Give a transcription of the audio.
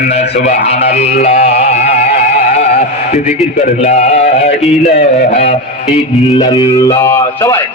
সুবহানাল্লাহ। জিকির করে লা ইলাহা ইল্লাল্লাহ। সবাই।